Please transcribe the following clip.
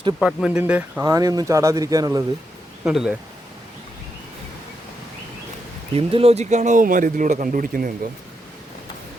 ഡിപ്പാർട്ട്മെൻറ്റിന്റെ ആനയൊന്നും ചാടാതിരിക്കാനുള്ളത് കണ്ടില്ലേ? എന്ത് ലോജിക്കാണോ അവന്മാർ ഇതിലൂടെ കണ്ടുപിടിക്കുന്നത് എന്തോ.